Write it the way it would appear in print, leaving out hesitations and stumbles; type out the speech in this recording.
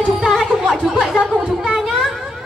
Chúng ta hãy cùng gọi chú Cuội ra cùng chúng ta nhé.